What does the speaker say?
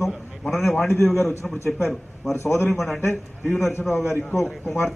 మొన్ననే వాణిదేవి గారు వచ్చినప్పుడు చెప్పారు, వారి సోదరి అంటే పివి నరసింహరావు గారి ఇంకో కుమార్తె.